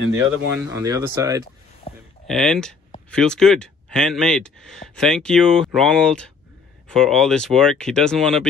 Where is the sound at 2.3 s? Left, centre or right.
Centre.